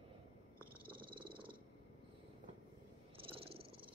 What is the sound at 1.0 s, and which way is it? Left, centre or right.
Purr, centre.